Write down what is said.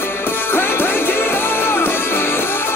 Crank it up.